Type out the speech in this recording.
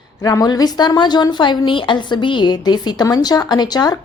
રામોલ વિસ્તારમાં ઝોન 5ની એલસીબીએ દેશી તમંચા અને ચાર